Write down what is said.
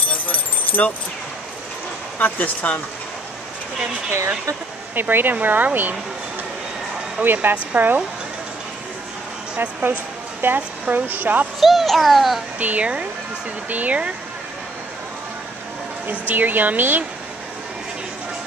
Nope. Not this time. He doesn't care. Hey, Brayden, where are we? Are we at Bass Pro? Bass Pro Shop? Yeah. Deer. You see the deer? Is deer yummy?